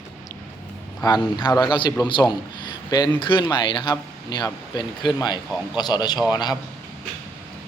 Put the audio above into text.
1,590รวมส่ง เป็นคลื่นใหม่นะครับนี่ครับเป็นคลื่นใหม่ของกสทชนะครับ